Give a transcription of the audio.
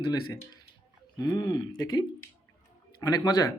তুলেছে। দেখি, অনেক মজা।